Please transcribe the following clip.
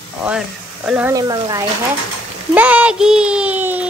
और उन्होंने मंगाए हैं मैगी।